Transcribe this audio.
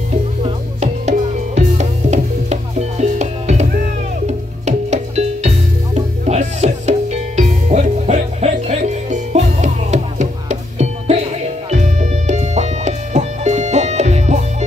Asik. Hey, hey, hey, hey. Hey.